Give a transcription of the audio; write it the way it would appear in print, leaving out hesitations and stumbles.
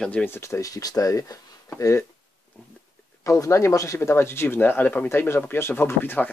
1944. Porównanie może się wydawać dziwne, ale pamiętajmy, że po pierwsze w obu bitwach